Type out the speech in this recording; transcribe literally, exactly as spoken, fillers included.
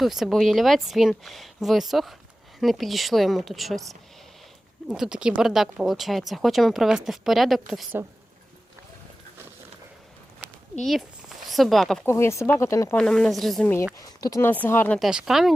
Все був ялівець, він висох, не підійшло йому тут щось. І тут такий бардак виходить. Хочемо привести в порядок, то все. І собака. В кого є собака, то, напевно, мене зрозуміє. Тут у нас гарно теж камінь.